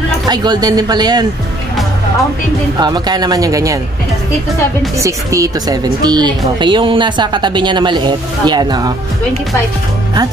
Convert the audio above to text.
Ay, golden din pala yan. Fountain din. Ah, magkano naman yung ganyan? 60 to 70. 60 to 70. Okay, yung nasa katabi niya na maliit, yan, oo. 25 po. Ah,